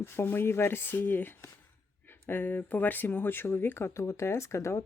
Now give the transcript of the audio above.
По моїй версії, по версії мого чоловіка, то ОТС, да,